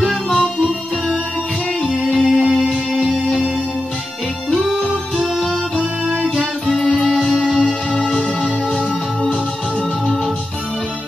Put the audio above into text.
Pour te crier et pour te regarder.